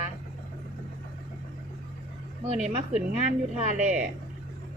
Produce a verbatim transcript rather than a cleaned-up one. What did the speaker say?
มื้อนี้มาขึ้นงานอยู่ท่าแร่